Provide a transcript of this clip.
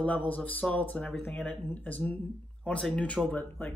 Levels of salt and everything in it as, I want to say neutral, but like